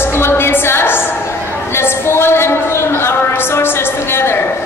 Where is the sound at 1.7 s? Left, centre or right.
Left.